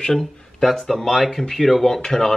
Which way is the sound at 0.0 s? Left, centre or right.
Centre.